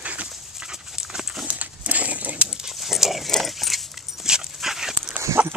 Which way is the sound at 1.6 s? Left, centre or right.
Right.